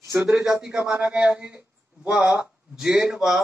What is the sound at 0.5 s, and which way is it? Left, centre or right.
A man's voice, centre.